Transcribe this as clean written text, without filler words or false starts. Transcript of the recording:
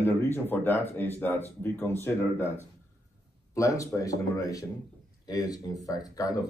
And the reason for that is that we consider that plan space enumeration is in fact kind of